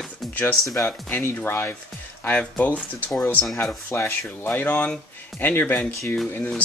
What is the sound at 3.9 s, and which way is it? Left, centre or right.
Speech, left.